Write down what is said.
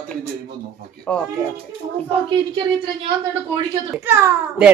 Okay okay. ഓഫാക്കി. എനിക്കറിയത്തില്ല, ഞാൻ തന്നെ കോഴിക്കകത്ത്.